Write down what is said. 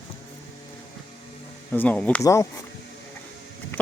Знову вокзал.